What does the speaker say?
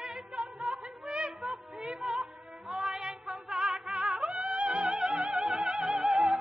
Ain't done nothing with the fever. Oh, I ain't come back at all.